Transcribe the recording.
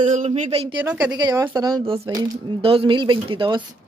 El 2021, que diga, ya va a estar en el 2022.